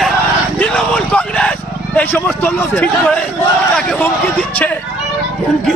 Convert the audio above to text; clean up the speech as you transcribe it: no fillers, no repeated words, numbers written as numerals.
তৃণমূল কংগ্রেস এই সমস্ত লোক ঠিক করে তাকে হুমকি দিচ্ছে, হুমকি।